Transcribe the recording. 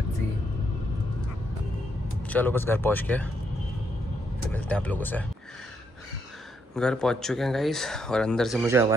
चलो बस घर पहुंच के फिर मिलते हैं आप लोगों से। घर पहुंच चुके हैं गाइस, और अंदर से मुझे आवाज़।